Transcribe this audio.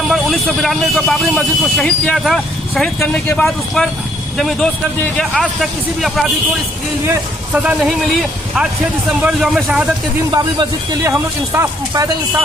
दिसंबर 1992 को बाबरी मस्जिद को शहीद किया था। शहीद करने के बाद उस पर जमींदोज कर दिए गए। आज तक किसी भी अपराधी को इसके लिए सजा नहीं मिली। आज 6 दिसंबर यौम शहादत के दिन बाबरी मस्जिद के लिए हम लोग इंसाफ, पैदल इंसाफ।